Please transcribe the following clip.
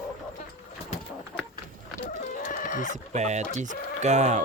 28 29.